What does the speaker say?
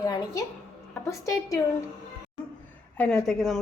കാണിക്കാം. അപ്പോൾ stay tuned. അതിനകത്തേക്ക് നമ്മൾ.